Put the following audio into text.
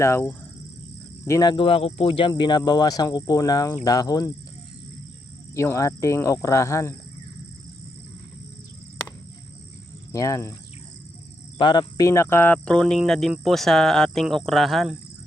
Ginagawa ko po dyan, binabawasan ko po ng dahon yung ating okrahan. Yan. Para pinaka pruning na din po sa ating okrahan.